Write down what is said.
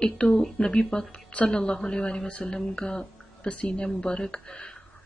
एक तो नबी पाक सल्लल्लाहु अलैहि वसल्लम का पसीना मुबारक।